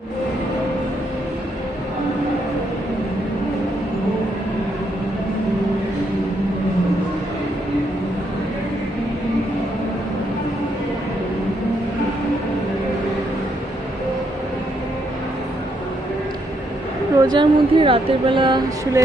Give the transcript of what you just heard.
রোজার মধ্যে রাতের বেলা আসলে।